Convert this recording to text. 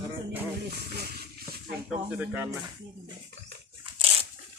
เยี่ยมชมกิจการนะ